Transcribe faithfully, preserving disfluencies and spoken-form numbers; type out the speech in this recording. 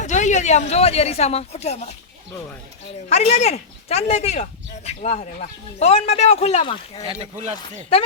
જોઈ લ્યો જી, આમ જોવા દે અરીસામાં. સારી લાગે ને? ચાંદલે કર્યો. વાહ રે વાહ. પવનમાં બેહો ખુલ્લામાં. તમે.